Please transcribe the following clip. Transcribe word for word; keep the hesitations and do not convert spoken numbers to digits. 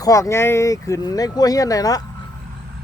คอกไงขึ้นในครัวเฮียนได้เนาะ